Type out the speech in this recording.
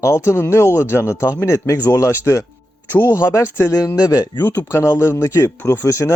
Altının ne olacağını tahmin etmek zorlaştı. Çoğu haber sitelerinde ve YouTube kanallarındaki profesyonel